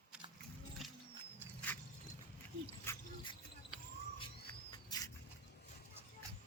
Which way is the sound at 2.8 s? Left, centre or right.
Centre.